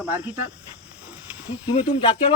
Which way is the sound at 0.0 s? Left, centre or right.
Centre.